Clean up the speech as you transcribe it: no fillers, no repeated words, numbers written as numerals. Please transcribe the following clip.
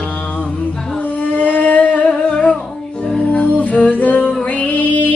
Somewhere over the rainbow.